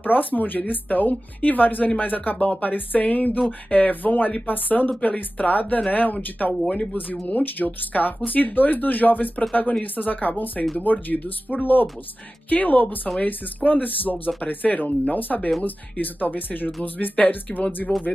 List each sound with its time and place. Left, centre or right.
0.0 s speech: left
7.1 s speech: left